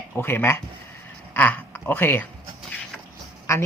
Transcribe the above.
โอเคไหม อ่ะ โอเค